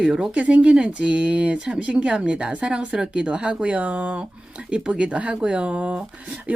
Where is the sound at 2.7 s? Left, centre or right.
Centre.